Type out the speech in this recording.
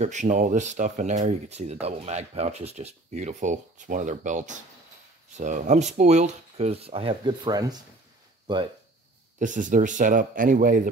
Description, all this stuff in there. You can see the double mag pouch is just beautiful. It's one of their belts. So I'm spoiled because I have good friends, but this is their setup. Anyway, the